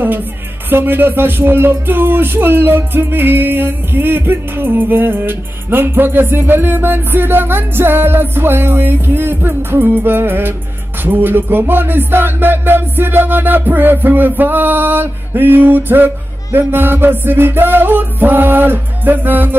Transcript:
So me just a show love to me and keep it moving. Non-progressive elements sit down and jealous why we keep improving. True look money start make them sit down and I pray for we fall. You take them now go see me downfall. Them now go.